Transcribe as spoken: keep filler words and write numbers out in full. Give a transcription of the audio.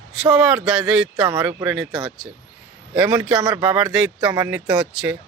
সবার দায় দায়িত্ব আমার উপরে নিতে হচ্ছে, এমনকি আমার বাবার দায়িত্ব আমার নিতে হচ্ছে।